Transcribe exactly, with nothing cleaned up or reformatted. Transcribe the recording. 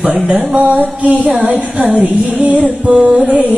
വണ്ണമാക്കിയാൽ Harir പോലെ.